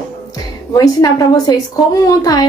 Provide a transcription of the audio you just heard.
Vou ensinar pra vocês como montar